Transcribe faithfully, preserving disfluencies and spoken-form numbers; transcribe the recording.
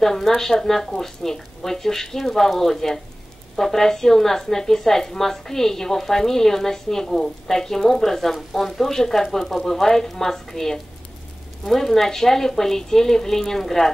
Наш однокурсник, Батюшкин Володя, попросил нас написать в Москве его фамилию на снегу, таким образом, он тоже как бы побывает в Москве. Мы вначале полетели в Ленинград.